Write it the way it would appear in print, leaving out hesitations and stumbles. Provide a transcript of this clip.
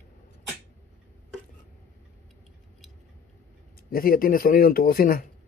Y así ya tiene sonido en tu bocina.